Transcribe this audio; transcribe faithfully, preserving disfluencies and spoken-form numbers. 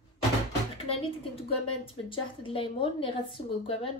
قناني تكنت كوامان تمجاحت الليمون اللي غتسمو كوامان.